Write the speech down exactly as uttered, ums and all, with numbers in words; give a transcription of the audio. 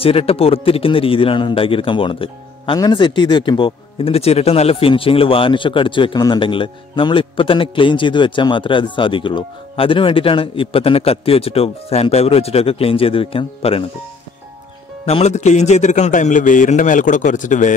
ചിരട്ട പുറത്തിരിക്കുന്ന രീതിയിലാണ് ഉണ്ടാക്കിയെടുക്കാൻ പോണത്. അങ്ങനെ സെറ്റ് ചെയ്ത് വെക്കുമ്പോൾ ഇതിന്റെ ചിരട്ട നല്ല ഫിനിഷിങ്ങിൽ വാർണിഷൊക്കെ അടിച്ച് വെക്കണമെന്നുണ്ടെങ്കിൽ നമ്മൾ ഇപ്പം തന്നെ ക്ലീൻ ചെയ്ത് വെച്ചാൽ മാത്രമേ അത് സാധിക്കുള്ളൂ. അതിന് വേണ്ടിയിട്ടാണ് ഇപ്പം തന്നെ കത്തി വെച്ചിട്ടോ സാൻഡ് പേപ്പർ വെച്ചിട്ടൊക്കെ ക്ലീൻ ചെയ്ത് വെക്കാൻ പറയണത്. നമ്മളിത് ക്ലീൻ ചെയ്തെടുക്കുന്ന ടൈമിൽ വേരിന്റെ മേലെ കൂടെ കുറച്ചിട്ട്.